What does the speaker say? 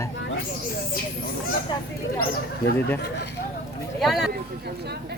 เดี๋ยว เดี๋ยว เดี๋ยว